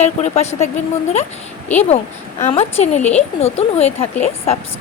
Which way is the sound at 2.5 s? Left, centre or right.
Left.